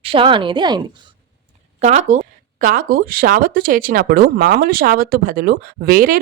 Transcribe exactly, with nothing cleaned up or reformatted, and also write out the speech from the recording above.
క్ష అనేది అయింది. కాకు కాకు షావత్తు చేర్చినప్పుడు మామూలు షావత్తు బదులు వేరే.